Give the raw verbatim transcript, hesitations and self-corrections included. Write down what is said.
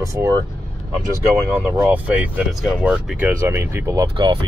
Before. I'm just going on the raw faith that it's gonna work because, I mean, people love coffee.